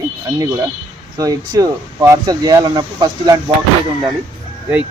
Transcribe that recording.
అన్నీ కూడా. So eggs parcel చేయాలన్నప్పుడు first ఇలాంటి బాక్స్ అయితే ఉండాలి.